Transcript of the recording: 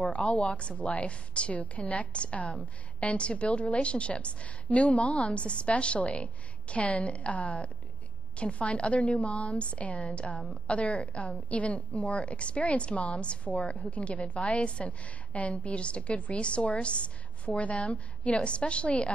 All walks of life to connect and to build relationships. New moms especially can find other new moms and other even more experienced moms who can give advice and be just a good resource for them. You know, especially.